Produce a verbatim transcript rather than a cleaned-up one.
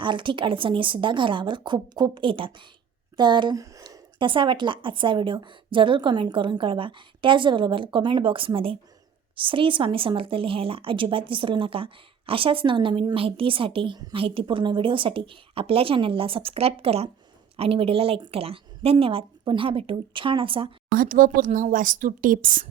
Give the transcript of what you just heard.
आर्थिक अडचणीसुद्धा घरावर खूप खूप येतात. तर कसा वाटला आजचा व्हिडिओ जरूर कमेंट करून कळवा. त्याचबरोबर कमेंट बॉक्समध्ये श्री स्वामी समर्थ लिहायला अजिबात विसरू नका. अशाच नवनवीन माहितीसाठी, माहितीपूर्ण व्हिडिओसाठी आपल्या चॅनलला सबस्क्राईब करा आणि व्हिडिओला लाईक करा. धन्यवाद. पुन्हा भेटू छान असा महत्त्वपूर्ण वास्तू टिप्स.